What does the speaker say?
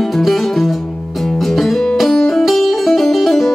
(no speech)